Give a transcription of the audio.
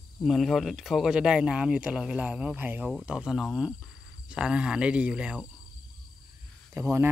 เหมือนเขาก็จะได้น้ำอยู่ตลอดเวลาเพราะไผ่เขาตอบสนอง สารอาหารได้ดีอยู่แล้ว แต่พอหน้า